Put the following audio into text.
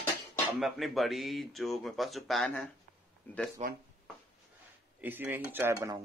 अब मैं अपनी बड़ी जो मेरे पास जो पैन है this one, इसी में ही चाय बनाऊंगा।